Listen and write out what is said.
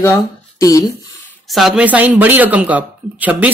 3, साथ में साइन बड़ी रकम का 26।